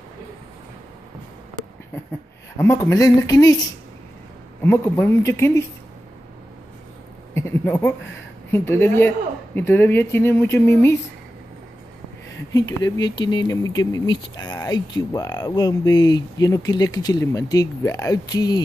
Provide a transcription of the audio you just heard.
Vamos a comerle unos candies. Vamos a comer muchos candies. No, y todavía tiene muchos mimis. Y todavía tiene muchos mimis. Ay, chihuahua, hombre. Yo no quería que se levante Grouchy.